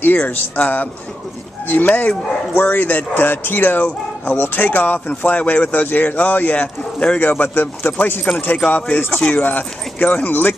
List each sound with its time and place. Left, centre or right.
0.0 s speech: left
8.6 s speech: left